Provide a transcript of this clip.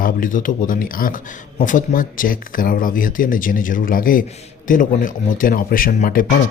લાભ લીધો હતો. પોતાની આંખ મફતમાં ચેક કરાવડાવી હતી અને જેને જરૂર લાગે તે લોકોને મોતિયાના ઓપરેશન માટે પણ.